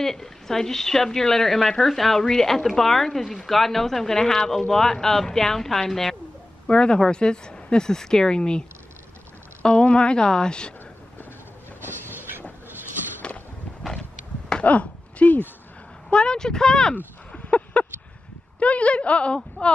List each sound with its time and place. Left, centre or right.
0.0 s speech: centre
6.7 s speech: left
11.8 s train: right
14.6 s a sound: left
16.1 s speech: left
17.3 s a sound: left
18.6 s a woman's voice: left